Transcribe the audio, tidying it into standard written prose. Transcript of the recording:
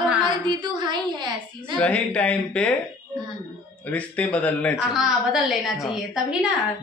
हमारी दीदू ही है ऐसी ना। सही टाइम पे रिश्ते बदलने चाहिए। हाँ, बदल लेना चाहिए तभी ना।